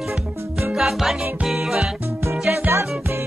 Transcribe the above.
Tukafanikiwa kucheza.